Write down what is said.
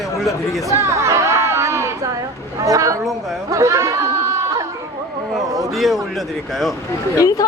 올려드리겠습니다. 진짜요? 별론가요? 그러면 어디에 올려드릴까요? 인터.